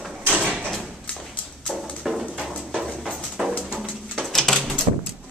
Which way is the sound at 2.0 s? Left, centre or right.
Centre.